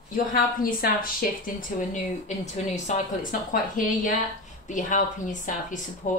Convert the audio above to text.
You're helping yourself shift into a new cycle. It's not quite here yet, but you're helping yourself, you're supporting.